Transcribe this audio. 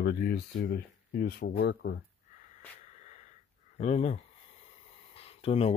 Would use to either use for work or I don't know. Don't know.